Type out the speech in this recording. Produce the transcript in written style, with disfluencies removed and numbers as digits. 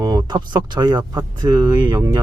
탑석 자이 아파트의 영향.